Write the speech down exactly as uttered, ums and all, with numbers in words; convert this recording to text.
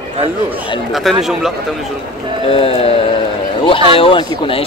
علوش. عطيني جملة، عطيني جملة. آه، هو حيوان كيكون عايش.